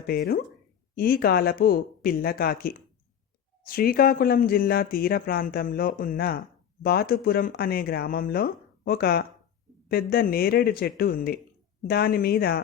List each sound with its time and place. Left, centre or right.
0.1 s speech: left